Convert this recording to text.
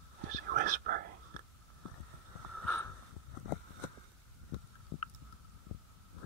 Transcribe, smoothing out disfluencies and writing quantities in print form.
Is he whispering?